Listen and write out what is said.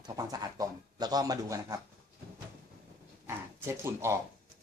ทำความสะอาดก่อน แล้วก็มาดูกันนะครับ เช็ดฝุ่นออก